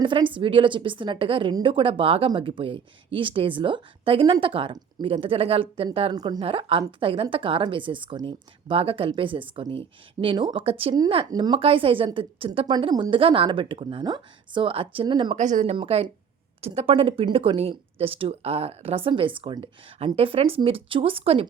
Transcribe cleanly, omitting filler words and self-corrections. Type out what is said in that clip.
Friends, వీడియోలో చూపిస్తున్నట్టుగా రెండు కూడా బాగా మగ్గిపోయాయి. ఈ స్టేజ్లో తగినంత కారం, మీరు ఎంత తెలంగాణ తింటారనుకుంటున్నారో అంత తగినంత కారం వేసేసుకొని బాగా కలిపేసేసుకొని, నేను ఒక చిన్న నిమ్మకాయ సైజ్ అంత చింతపండుని ముందుగా నానబెట్టుకున్నాను. సో ఆ చిన్న నిమ్మకాయ సైజు నిమ్మకాయ చింతపండుని పిండుకొని జస్ట్ ఆ రసం వేసుకోండి. అంటే ఫ్రెండ్స్, మీరు చూసుకొని.